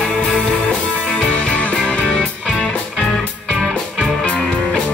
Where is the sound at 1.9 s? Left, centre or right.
Centre.